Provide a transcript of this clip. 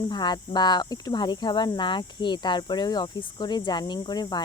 ভাত বা একটু ভারী খাবার না খেয়ে তারপরে ওই অফিস করে জার্নি করে।